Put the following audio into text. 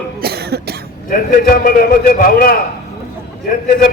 जनतेच्या मनामध्ये भावना, जनतेचं.